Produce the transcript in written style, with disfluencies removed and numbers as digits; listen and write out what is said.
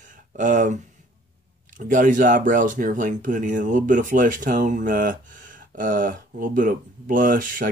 Got his eyebrows and everything put in, a little bit of flesh tone, a little bit of blush, I